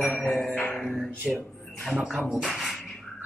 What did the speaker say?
Şey, kaymakam olur.